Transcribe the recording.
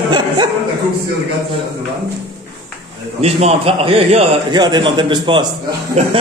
Da guckst du ja die ganze Zeit an die Wand. Nicht mal am Ach, hier hat jemand den bespaßt. Ja.